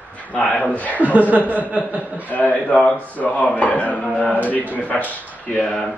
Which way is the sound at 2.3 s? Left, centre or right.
Left.